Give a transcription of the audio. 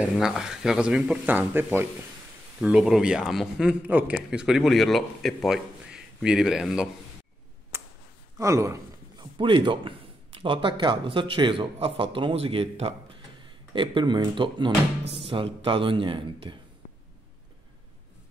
Che è la cosa più importante, e poi lo proviamo. Ok, finisco di pulirlo e poi vi riprendo. Allora, ho pulito, l'ho attaccato, si è acceso, ha fatto una musichetta e per il momento non è saltato niente.